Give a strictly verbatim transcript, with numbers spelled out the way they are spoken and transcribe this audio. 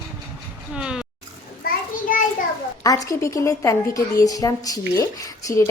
আজকে বিকেলে তানভিকে দিয়েছিলাম চিড়ে। চিড়েটা।